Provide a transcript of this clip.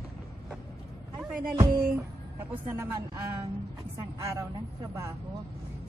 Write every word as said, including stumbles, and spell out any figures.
Hi, finally! Tapos na naman ang isang araw ng trabaho.